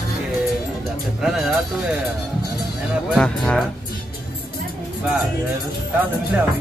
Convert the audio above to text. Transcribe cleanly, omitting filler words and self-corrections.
Que a temprana edad tuve a la nena, pues. Ajá. Va, el resultado se mira.